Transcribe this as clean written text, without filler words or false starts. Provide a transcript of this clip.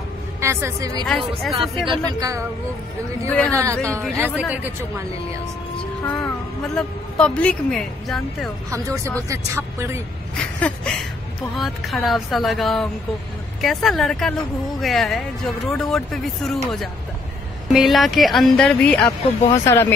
ऐसे ऐसे वीडियो उसका अपनी गर्लफ्रेंड का वो वीडियो बना रहा था, ऐसे करके चुम्मा ले लिया उसने। हाँ, मतलब पब्लिक में, जानते हो, हम जोर से बोलते हैं छपरी। बहुत खराब सा लगा हमको, कैसा लड़का लोग हो गया है जो रोड वोड पे भी शुरू हो जाता है। मेला के अंदर भी आपको बहुत सारा।